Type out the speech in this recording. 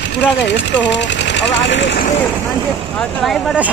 कुरा चाहिँ यस्तो हो, अब आज यो मान्छे बाइकबाट।